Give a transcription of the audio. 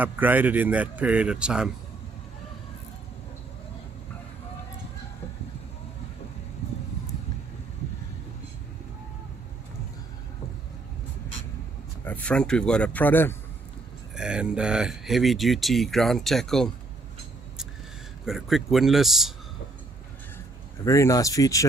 Upgraded in that period of time. Up front we've got a prodder and heavy duty ground tackle. Got a quick windlass, a very nice feature.